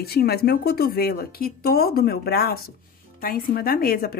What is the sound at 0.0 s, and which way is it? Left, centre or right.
A woman's voice, left.